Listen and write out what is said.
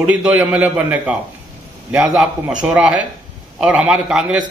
दो एमएलए बनने का, लिहाजा आपको मशवरा है। और हमारे कांग्रेस।